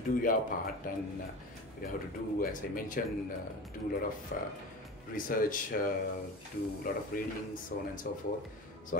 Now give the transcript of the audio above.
Do your part, and you have to do, as I mentioned, do a lot of research, do a lot of reading, so on and so forth. So